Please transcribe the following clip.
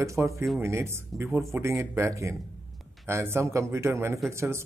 Wait for few minutes before putting it back in. And some computer manufacturers